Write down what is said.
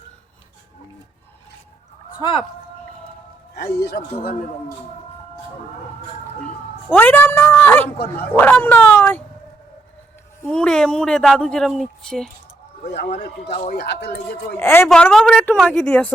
সব। হ্যাঁ, এসব দোকানের রং। ওইরাম নয়, ওরম নয়, মুড়ে মুড়ে দাদু যেরম নিচ্ছে। ওই আমার একটু দাও, ওই হাতে লেগেছে ওই। এই বড়বাবুর একটু মাখিয়ে দিয়ে আসো।